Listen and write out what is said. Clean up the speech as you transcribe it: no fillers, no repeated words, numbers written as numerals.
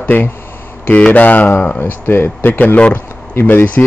Que era Tekken Lord, y me